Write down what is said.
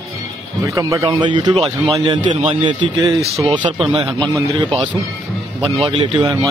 Welcome back on my YouTube. आज हनुमान जयंती के इस शुभ अवसर पर मैं हनुमान मंदिर के पास हूँ। बनवा के लेटे हुए हनुमान।